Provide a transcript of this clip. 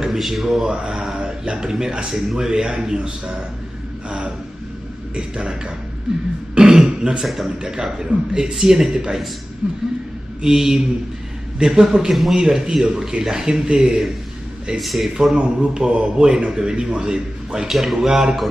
Que me llevó a la primera, hace 9 años a estar acá. No exactamente acá, pero sí en este país. Y después porque es muy divertido, porque la gente se forma un grupo bueno que venimos de cualquier lugar con